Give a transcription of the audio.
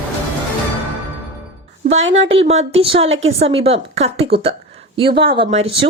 വയനാട്ടിൽ മദ്യശാലയ്ക്ക് സമീപം കത്തിക്കുത്ത്, യുവാവ് മരിച്ചു.